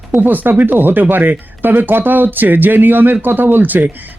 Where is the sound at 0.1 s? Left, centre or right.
Right.